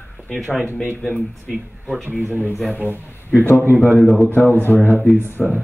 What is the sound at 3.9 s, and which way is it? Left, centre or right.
Speech, centre.